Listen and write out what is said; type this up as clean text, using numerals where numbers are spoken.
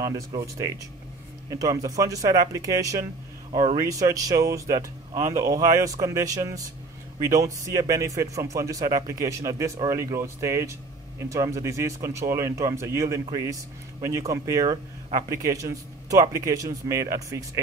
On this growth stage. In terms of fungicide application, our research shows that on the Ohio's conditions, we don't see a benefit from fungicide application at this early growth stage in terms of disease control or in terms of yield increase when you compare applications to applications made at fixed.